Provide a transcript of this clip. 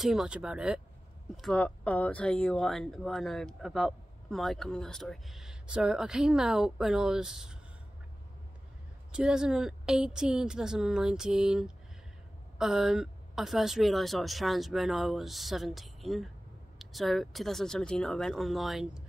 Too much about it, but I'll tell you what I know about my coming out story. So I came out when I was 2018, 2019. I first realised I was trans when I was 17. So 2017 I went online.